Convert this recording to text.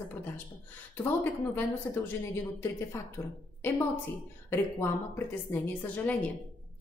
За продажба. Това обикновено се дължи на един от трите фактора – емоции, реклама, притеснение, съжаление.